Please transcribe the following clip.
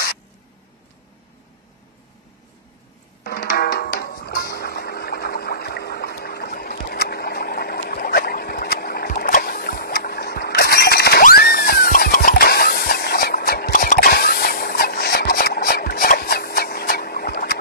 (no speech)